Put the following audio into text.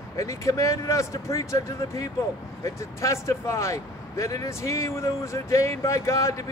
And he commanded us to preach unto the people and to testify that it is he who was ordained by God to be.